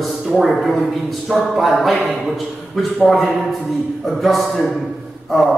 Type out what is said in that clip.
Story of Billy being struck by lightning, which brought him into the Augustine.